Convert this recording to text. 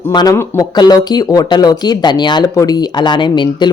మనం ముక్కల్లోకి ఊటలోకి ధనియాల పొడి, అలానే మెంతుల